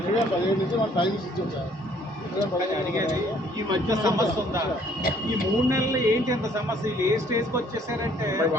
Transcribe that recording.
2017 నుంచి మనం టైం ఇచ్చాం సార్. 2015. అడిగేది ఈ మధ్య సమస్య ఉందా? ఈ 3 నెలలు ఏంటి ఎంత సమస్య? వీళ్ళు ఏ స్టేజ్కి వచ్చేసారంటే?